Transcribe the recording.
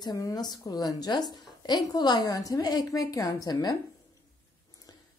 Vitamini nasıl kullanacağız? En kolay yöntemi ekmek yöntemi.